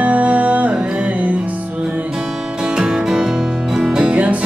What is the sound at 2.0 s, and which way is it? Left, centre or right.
Music, centre.